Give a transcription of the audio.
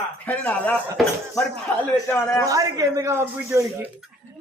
కానీ నాదా మరి పాలు పెట్టామనే. వారికి ఎందుకు గుడ్డోడికి?